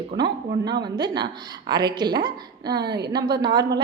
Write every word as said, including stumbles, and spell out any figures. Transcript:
இருக்கணும். ஒன்றா வந்து நான் அரைக்கலை, நம்ம நார்மலாக.